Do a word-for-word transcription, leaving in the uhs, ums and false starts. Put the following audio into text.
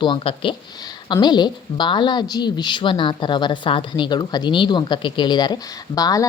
ಅಂಕಕ್ಕೆ. ಆಮೇಲೆ ಬಾಲಾಜಿ ವಿಶ್ವನಾಥರವರ ಸಾಧನೆಗಳು ಹದಿನೈದು ಅಂಕಕ್ಕೆ ಕೇಳಿದ್ದಾರೆ. ಬಾಲ.